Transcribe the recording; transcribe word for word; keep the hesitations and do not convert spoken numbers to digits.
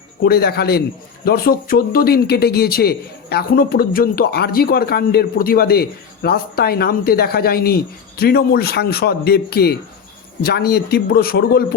করে দেখালেন। দর্শক, চোদ্দ দিন কেটে গিয়েছে, এখনও পর্যন্ত আরজিকর কাণ্ডের প্রতিবাদে রাস্তায় নামতে দেখা যায়নি তৃণমূল সাংসদ দেবকে, জানিয়ে তীব্র শোরগোল।